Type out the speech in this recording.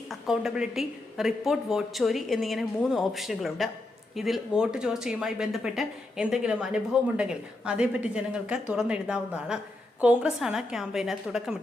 Accountability, report vote Chori എന്നിങ്ങനെ മൂന്ന് ഓപ്ഷനുകളുണ്ട്. ഇതിൽ വോട്ട് ചോർച്ചയുമായി ബന്ധപ്പെട്ട് എന്തെങ്കിലും അനുഭവമുണ്ടെങ്കിൽ അതേപ്പറ്റി ജനങ്ങൾക്ക് തുറന്നെഴുതാവുന്നതാണ്. കോൺഗ്രസാണ് ക്യാമ്പയിന് തുടക്കമിട്ടത്.